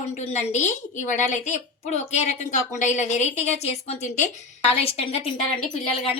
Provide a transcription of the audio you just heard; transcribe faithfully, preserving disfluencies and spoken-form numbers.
ఉంటుందండి. ఈ వడాలు అయితే ఎప్పుడు ఒకే రకం కాకుండా ఇలా వెరైటీగా చేసుకొని తింటే చాలా ఇష్టంగా తింటారండి పిల్లలు కానీ.